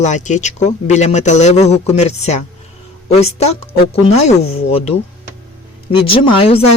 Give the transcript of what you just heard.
Платтячко біля металевого комірця. Ось так окунаю в воду, віджимаю зайве.